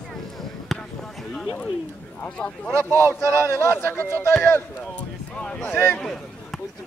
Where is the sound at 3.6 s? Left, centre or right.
Left.